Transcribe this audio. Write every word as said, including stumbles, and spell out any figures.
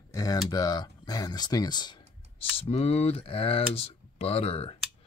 And uh, man, this thing is smooth as butter.